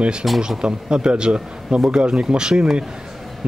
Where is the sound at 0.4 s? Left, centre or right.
Right.